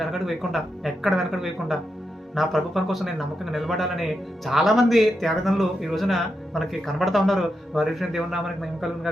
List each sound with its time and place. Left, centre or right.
0.0 s speech: centre